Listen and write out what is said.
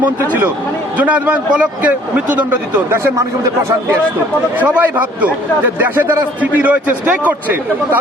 মন্ত্রী ছিল, জুনায়েদ আহমেদ পলককে মৃত্যুদণ্ড দিত, দেশের মানুষের মধ্যে প্রশান্তি আসতো। সবাই ভাবতো যে দেশে যারা স্থিতি রয়েছে, স্টে করছে,